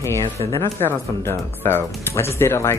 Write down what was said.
Pants, and then I got on some dunks. So I just did it like